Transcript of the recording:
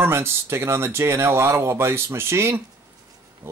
Performance taking on the J&L Ottawa-based machine.